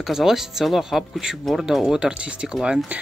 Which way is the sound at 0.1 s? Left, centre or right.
Centre.